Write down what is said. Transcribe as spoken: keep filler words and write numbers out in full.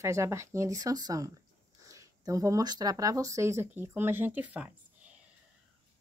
Faz a barquinha de Sansão. Então, vou mostrar pra vocês aqui como a gente faz.